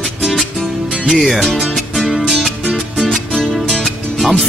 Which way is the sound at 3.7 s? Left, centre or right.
Centre.